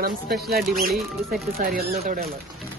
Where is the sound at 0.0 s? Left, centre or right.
Right.